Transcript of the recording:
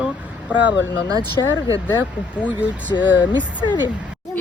Правильно, на черги, де купують місцеві.